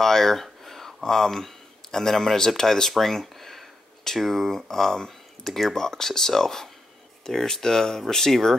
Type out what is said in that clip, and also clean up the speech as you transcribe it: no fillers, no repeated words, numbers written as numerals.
Tire, and then I'm going to zip tie the spring to the gearbox itself. There's the receiver.